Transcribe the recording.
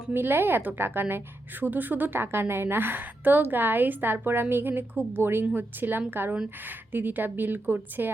মিলাই এত টাকা নেয়, শুধু শুধু টাকা নেয় না। তো গাইস, তারপর আমি এখানে খুব বোরিং হচ্ছিলাম, কারণ দিদিটা বিল করছে।